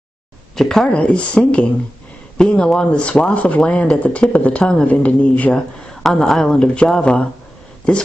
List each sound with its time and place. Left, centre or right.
0.6 s speech: centre
0.8 s speech: left
5.5 s speech: centre
7.0 s speech: left